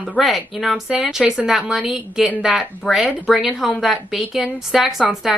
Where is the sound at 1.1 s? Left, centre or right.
Centre.